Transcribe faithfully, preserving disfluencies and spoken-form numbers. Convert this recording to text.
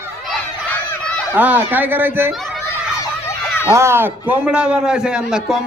हा, काय करायचंय? हा, कोंबडा बनवायचा यांना, कोंबडा.